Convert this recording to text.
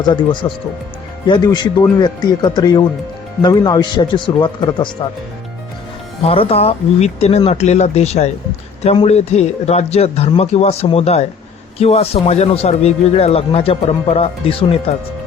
दिवस असतो. या दिवशी दोन व्यक्ती एकत्र येऊन नवीन आयुष्याची सुरुवात करत असतात. भारत हा विविधतेने नटलेला देश आहे. त्यामुळे येथे राज्य, धर्म किंवा समुदाय किंवा समाजानुसार वेगवेगळ्या लग्नाच्या परंपरा दिसून येतात.